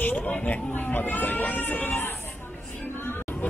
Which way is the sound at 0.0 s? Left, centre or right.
Left.